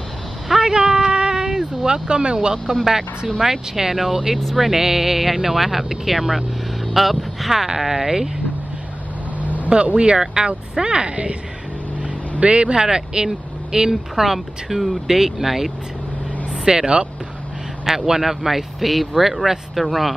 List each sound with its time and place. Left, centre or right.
0.7 s a sound: centre
1.9 s speech: right
4.4 s speech: centre
4.6 s speech: centre
9.4 s vehicle: right
9.8 s speech: right
12.0 s vehicle: right
12.8 s speech: centre
16.6 s speech: centre